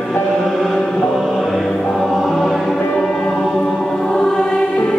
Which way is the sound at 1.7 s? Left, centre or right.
Centre.